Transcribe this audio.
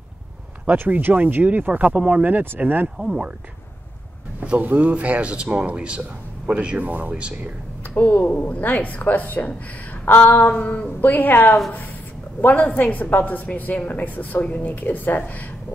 Let's rejoin Judy for a couple more minutes and then homework. The Louvre has its Mona Lisa. What is your Mona Lisa here? Oh, nice question. We have, one of the things about this museum that makes it so unique is that